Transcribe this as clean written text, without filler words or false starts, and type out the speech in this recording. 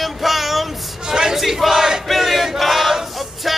Pounds, £25 billion of